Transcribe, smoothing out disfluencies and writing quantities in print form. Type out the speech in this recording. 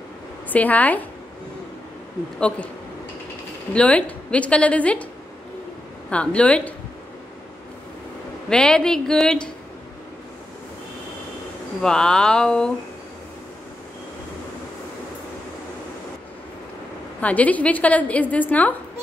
Say hi. Okay. Blow it. Which color is it? Blow it. Very good. Wow. Jitish, which color is this now?